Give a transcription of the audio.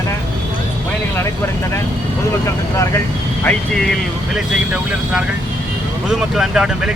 பயணிகள் அழைத்து வருகின்றன. பொதுமக்கள் இருக்கிறார்கள். ஐடியில் வேலை செய்கின்ற ஊழியர் இருக்கிறார்கள். பொதுமக்கள் அன்றாடம் வேலை.